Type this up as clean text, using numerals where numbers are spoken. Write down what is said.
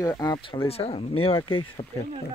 यो आँप छँदैछ, मेवा केही छ।